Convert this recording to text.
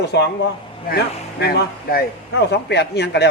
92 บ่ เนาะ แม่นบ่ ได้ 928 อีหยังก็แล้ว